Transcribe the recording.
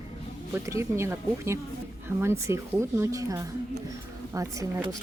Потрібні на кухні. Гаманці худнуть, а ціни ростуть.